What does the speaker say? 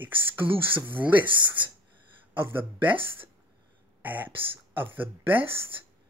Exclusive list of the best apps of the best.